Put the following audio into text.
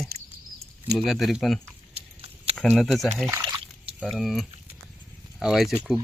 बघा, तरी पण खणतच आहे, कारण आवायचे खूप.